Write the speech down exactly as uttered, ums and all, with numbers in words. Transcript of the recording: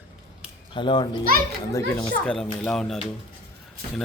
Hello అండి, అందరికీ నమస్కారం. ఎలా ఉన్నారు? నిన్న